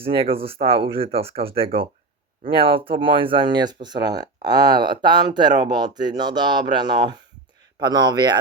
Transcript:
Z niego została użyta z każdego. Nie no, to moim zdaniem nie jest posrane. A, tamte roboty, no dobra, no. Panowie,